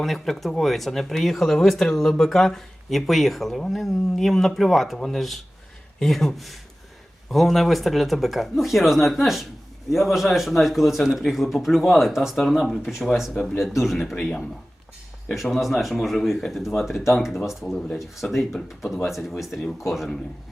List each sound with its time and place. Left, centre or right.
0.0 s speech: centre